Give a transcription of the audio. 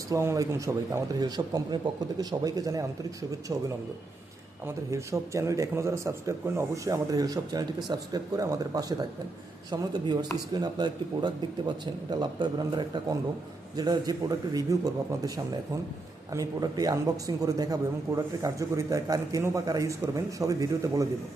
আসসালামু আলাইকুম সবাইকে। আমাদের হেলথ কোম্পানির পক্ষ থেকে সবাইকে জানাই আন্তরিক শুভেচ্ছা অভিনন্দন। আমাদের হেলথ শপ চ্যানেলটি এখনও যারা সাবস্ক্রাইব করেন, অবশ্যই আমাদের হেলথ শপ চ্যানেলটিকে সাবস্ক্রাইব করে আমাদের পাশে থাকবেন। সম্মানিত ভিউয়ার্স, স্ক্রিনে আপনারা একটি প্রোডাক্ট দেখতে পাচ্ছেন। এটা লাভটার ব্র্যান্ডের একটা কন্ডোম, যেটা যে প্রোডাক্টের রিভিউ করবো আপনাদের সামনে। এখন আমি প্রোডাক্টটি আনবক্সিং করে দেখাবো এবং প্রোডাক্টের কার্যকারিতা কেন বা কারা ইউজ করবেন সবই ভিডিওতে বলে দেবো।